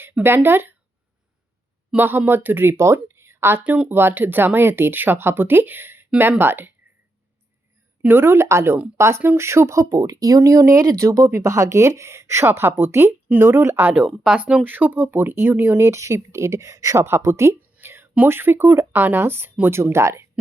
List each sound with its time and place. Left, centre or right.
0.0 s speech: right
2.0 s speech: right
3.6 s speech: centre
8.0 s speech: right
13.8 s speech: centre
15.9 s speech: right
17.6 s a sound: right
18.3 s speech: right